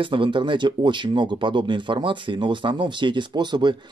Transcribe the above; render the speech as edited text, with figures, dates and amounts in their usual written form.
В интернете очень много подобной информации, но в основном все эти способы